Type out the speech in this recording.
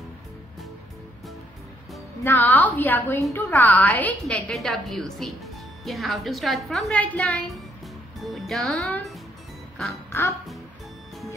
Now we are going to write letter W. See, you have to start from right line. Go down, come up.